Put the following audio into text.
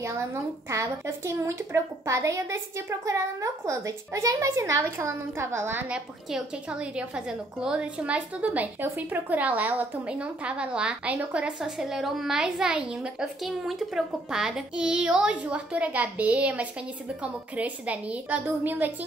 E ela não tava. Eu fiquei muito preocupada e eu decidi procurar no meu closet. Eu já imaginava que ela não tava lá, né? Porque o que que ela iria fazer no closet, mas tudo bem. Eu fui procurar lá, ela também não tava lá. Aí meu coração acelerou mais ainda. Eu fiquei muito preocupada. E hoje o Arthur HB, mais conhecido como Crush da Ni, tá dormindo aqui.